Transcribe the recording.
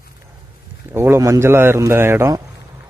எவ்வளோ மஞ்சளாக இருந்த இடம்.